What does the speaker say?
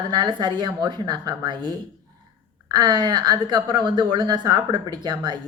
அதனால் சரியாக மோஷன் ஆகாமாயி, அதுக்கப்புறம் வந்து ஒழுங்காக சாப்பிட பிடிக்காம ஆகி.